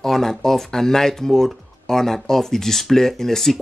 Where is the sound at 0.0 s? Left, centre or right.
Centre.